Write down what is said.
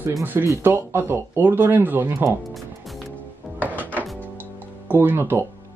M3 と、あとオールドレンズを2本。こういうのと。